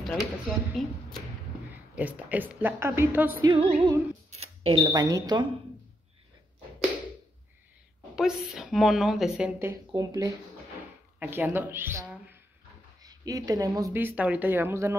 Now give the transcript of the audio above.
Otra habitación y esta es la habitación. El bañito, pues mono, decente, cumple. Aquí ando. Y tenemos vista. Ahorita llegamos de noche.